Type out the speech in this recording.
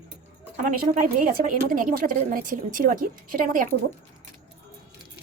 আমার মেশানো প্রায় হয়ে গেছে। এবার এর মধ্যে ম্যাগি মশলা যেটা মানে ছিল আর কি, সেটার মধ্যে অ্যাড করবো।